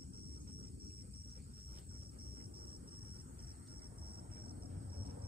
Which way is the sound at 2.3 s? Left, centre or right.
Right.